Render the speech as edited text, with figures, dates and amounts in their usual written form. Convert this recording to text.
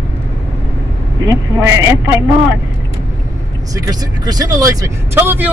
If I must. See, Christina likes me. Tell the viewers.